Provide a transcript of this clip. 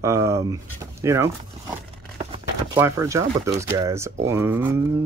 You know, apply for a job with those guys.